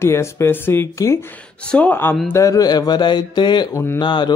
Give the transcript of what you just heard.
టీఎస్పీఎస్సికి. So అందరూ ఎవరైతే ఉన్నారో.